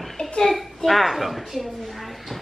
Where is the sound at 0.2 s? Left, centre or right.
Left.